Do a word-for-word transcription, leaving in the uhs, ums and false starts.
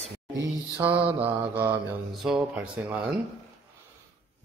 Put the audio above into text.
이사 나가면서 발생한.